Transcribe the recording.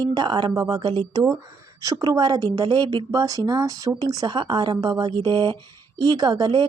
ಆರಂಭವಾಗಲಿದ್ದು, ಶುಕ್ರವಾರದಿಂದಲೇ big ಬಾಸ್ನ shooting ಸಹ ಆರಂಭವಾಗಿದೆ. ಈಗಾಗಲೇ.